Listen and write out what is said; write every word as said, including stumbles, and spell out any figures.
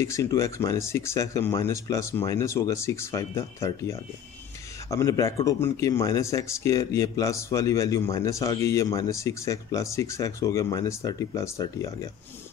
Six into x minus six x minus plus minus होगा six five the thirty आ गया। अब मैंने bracket open किया, minus x square, ये प्लस वाली वैल्यू माइनस आ गई है, minus six x plus six x हो गया, minus thirty plus thirty आ गया।